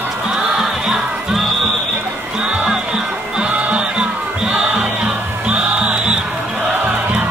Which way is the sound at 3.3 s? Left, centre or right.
Centre.